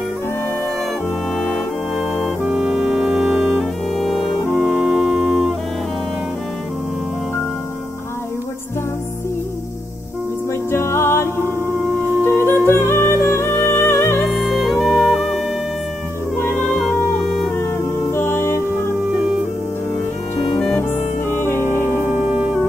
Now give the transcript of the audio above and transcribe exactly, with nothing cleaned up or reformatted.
I was dancing with my darling to the Tennessee waltz when an old friend I happened to see.